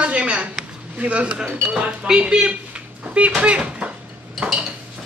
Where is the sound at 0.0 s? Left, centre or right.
Right.